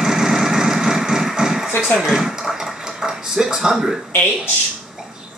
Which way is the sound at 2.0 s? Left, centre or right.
Centre.